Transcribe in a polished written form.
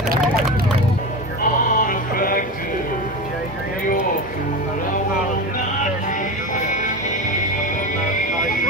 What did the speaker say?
Unaffected, your fool I will not be.